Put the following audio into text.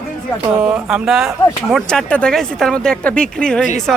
তো আমরা মোট চারটা দেখাইছি, তার মধ্যে একটা বিক্রি হয়ে গেছে।